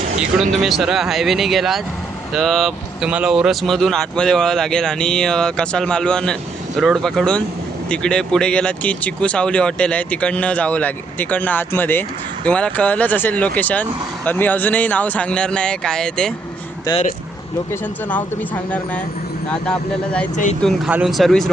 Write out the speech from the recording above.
इकडून तुम्ही सरळ हायवेने गेलात तर तुम्हाला ओरसमधून आतमध्ये वळावं लागेल आणि कसाल मालवण रोड पकडून तिकडे पुढे गेलात की चिकू सावली हॉटेल आहे, तिकडनं जावं लागेल. तिकडनं आतमध्ये तुम्हाला कळलंच असेल लोकेशन, पण मी अजूनही नाव सांगणार नाही काय आहे ते. तर लोकेशनचं नाव तुम्ही सांगणार नाही. तर आता आपल्याला जायचं आहे इथून खालून सर्व्हिस.